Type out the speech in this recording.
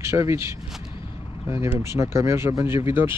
Krzewić. Nie wiem, czy na kamerze będzie widoczne.